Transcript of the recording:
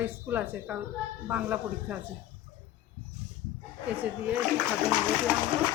School আছে, কাল বাংলা পরীক্ষা আছে। কেচে দিয়ে একটু ছাদে মেলে দিয়ে আনবো।